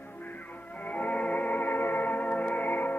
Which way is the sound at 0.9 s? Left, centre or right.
Left.